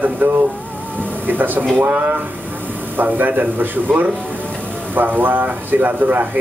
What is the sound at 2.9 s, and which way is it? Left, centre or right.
Speech, right.